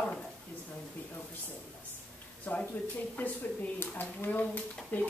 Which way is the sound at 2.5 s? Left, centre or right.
Left.